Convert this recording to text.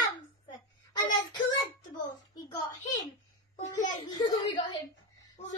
And as collectibles, we got him. We got him.